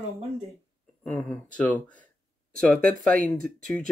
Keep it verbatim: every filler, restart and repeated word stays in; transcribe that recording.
On Monday. Mm-hmm. So, so I did find two.